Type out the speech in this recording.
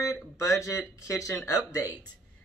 Budget kitchen update.